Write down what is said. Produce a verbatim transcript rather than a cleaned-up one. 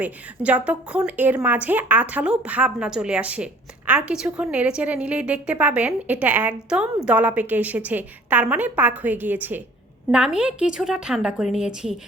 যতক্ষণ এর মাঝে আঠালো ভাব না চলে আসে। আর কিছুক্ষণ নেড়েচেড়ে নিলেই দেখতে পাবেন এটা একদম দলা পেকে এসেছে, তার মানে পাক হয়ে গিয়েছে। নামিয়ে কিছুটা ঠান্ডা করে নিয়েছি।